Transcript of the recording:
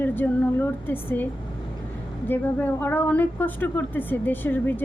জন্য লড়তেছে, যেভাবে ওরা অনেক কষ্ট করতেছে দেশের।